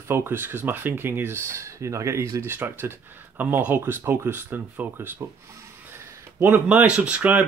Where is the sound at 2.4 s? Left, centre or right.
Right.